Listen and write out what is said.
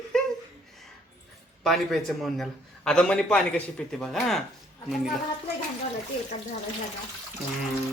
पाणी प्यायचं म्हणण्याला. आता मनी पाणी कशी पिते बघा हा मनीला. माझा हात लय घाण झाला, तेलकट झाला सगळा.